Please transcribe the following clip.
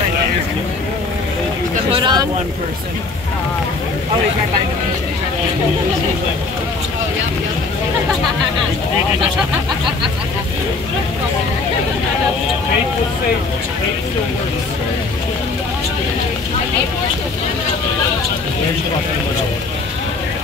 The hood on? One person. Oh, he's right by the Oh, yep. Hate was safe. Hate still works.